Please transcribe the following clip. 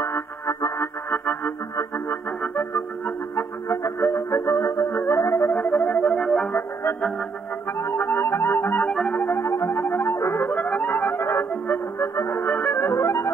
(no speech)